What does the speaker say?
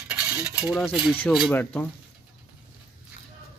थोड़ा सा पीछे होकर बैठता हूँ।